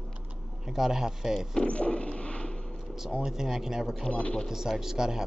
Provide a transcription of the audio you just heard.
I gotta have faith. It's the only thing I can ever come up with is that I just gotta have